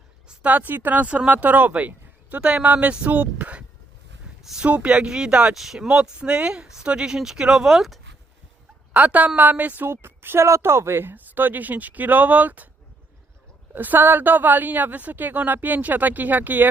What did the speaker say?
stacji transformatorowej. Tutaj mamy słup, jak widać, mocny, 110 kV, a tam mamy słup przelotowy, 110 kV. Standardowa linia wysokiego napięcia, takich jakie